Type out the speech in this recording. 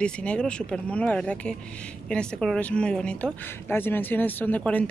Gris y negro, súper mono, la verdad que en este color es muy bonito. Las dimensiones son de 40.